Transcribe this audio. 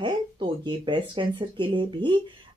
है, तो ये ब्रेस्ट कैंसर के लिए भी।